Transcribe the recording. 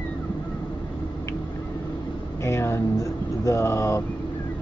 And the